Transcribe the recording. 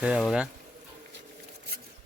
हे बघा.